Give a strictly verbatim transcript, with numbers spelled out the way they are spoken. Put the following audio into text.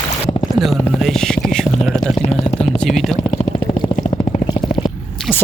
দেখুন বন্ধুরা, কি সুন্দর একটা দাঁতিনি মাছ, একদম জীবিত।